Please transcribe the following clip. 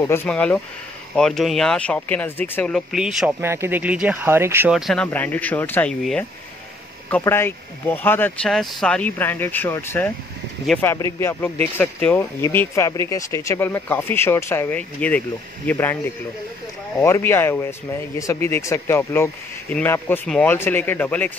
Photos मंगा लो। और जो यहाँ शॉप के नज़दीक से वो लोग प्लीज़ शॉप में आके देख लीजिए। हर एक शर्ट्स है ना, ब्रांडेड शर्ट्स आई हुई है। कपड़ा एक बहुत अच्छा है, सारी ब्रांडेड शर्ट्स है। ये फैब्रिक भी आप लोग देख सकते हो, ये भी एक फैब्रिक है स्ट्रेचेबल में, काफ़ी शर्ट्स आए हुए हैं। ये देख लो, ये ब्रांड देख लो, और भी आए हुए हैं इसमें, ये सब भी देख सकते हो आप लोग। इनमें आपको स्मॉल से लेके XXL।